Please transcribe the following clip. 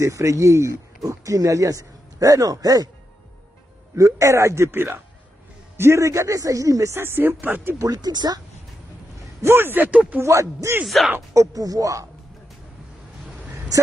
Effrayés, aucune alliance. Eh non, hey, le RHDP là. J'ai regardé ça, j'ai dit, mais ça c'est un parti politique ça. Vous êtes au pouvoir 10 ans au pouvoir.